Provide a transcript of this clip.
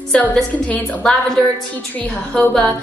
So this contains lavender, tea tree, jojoba,